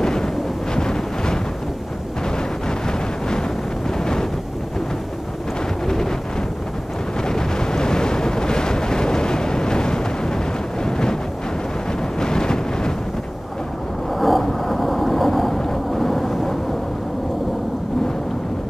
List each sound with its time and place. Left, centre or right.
0.0 s wind noise: centre
4.0 s wind noise: centre
5.9 s wind noise: centre
7.2 s wind noise: centre
10.9 s vehicle: centre
12.2 s wind noise: centre
14.1 s a sound: centre
14.4 s vehicle: centre